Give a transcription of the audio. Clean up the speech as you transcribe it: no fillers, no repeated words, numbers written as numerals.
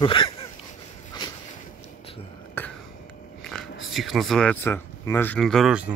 Так. Стих называется «На железнодорожном.